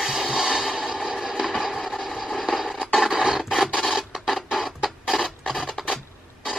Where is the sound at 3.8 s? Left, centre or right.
Centre.